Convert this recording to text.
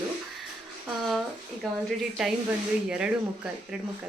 ಈಗ already time ಬಂದು 2:45, 2:45.